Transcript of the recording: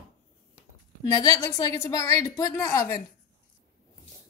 Now that looks like it's about ready to put in the oven.